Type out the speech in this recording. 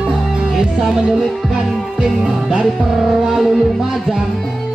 Bisa menyulitkan tim dari Perwalu Lumajang.